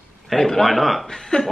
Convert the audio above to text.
Hey, why not?